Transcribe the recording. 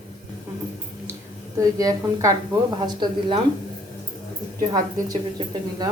তো এই যে এখন কাটবো, ভাঁজটা দিলাম, একটু হাত দিয়ে চেপে চেপে নিলাম।